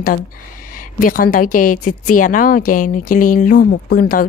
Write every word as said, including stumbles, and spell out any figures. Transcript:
Tận việc con tới chị chị chia nó chị nó chỉ li luôn một bữa tới.